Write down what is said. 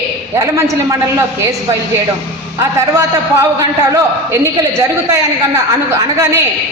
యలమంచిలి మండలంలో case file చేయడం, ఆ తర్వాత పావు గంటలో ఎన్నికలు జరుగుతాయని అనగానే.